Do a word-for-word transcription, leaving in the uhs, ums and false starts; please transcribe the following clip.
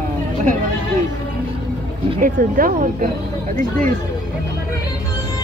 What is this? It's a dog. What is this?